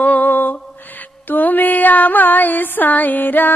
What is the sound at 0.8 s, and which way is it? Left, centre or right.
Music, left.